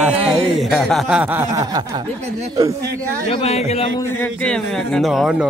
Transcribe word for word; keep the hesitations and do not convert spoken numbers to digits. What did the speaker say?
Ahí. Yo pensé que la música que ella me iba a cantar. No, no.